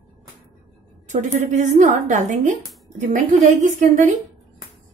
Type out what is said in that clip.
छोटे छोटे पीसेस में और डाल देंगे, जो मेल्ट हो जाएगी इसके अंदर ही।